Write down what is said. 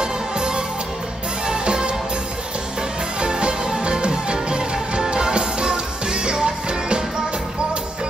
(no speech)